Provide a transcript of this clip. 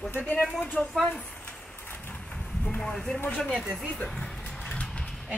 Usted tiene muchos fans, como decir muchos nietecitos.